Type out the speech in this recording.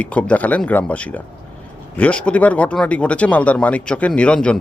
বিক্ষোভ দেখালেন গ্রামবাসীরা। বৃহস্পতিবার ঘটনাটি ঘটেছে মালদার মানিকচকের নিরঞ্জন।